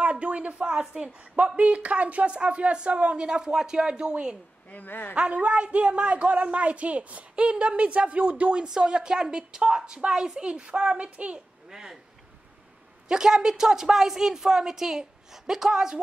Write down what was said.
Doing the fasting, but be conscious of your surrounding, of what you're doing. Amen. And right there, my God Almighty, in the midst of you doing so, you can be touched by his infirmity. Amen. You can be touched by his infirmity. Because